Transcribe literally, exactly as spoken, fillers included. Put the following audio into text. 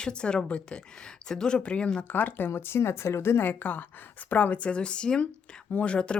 Що це робити? Це дуже приємна карта, емоційна. Це людина, яка справиться з усім, може отримати.